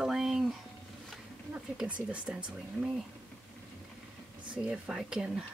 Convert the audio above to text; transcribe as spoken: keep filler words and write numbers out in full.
I don't know if you can see the stenciling. Let me see if I can.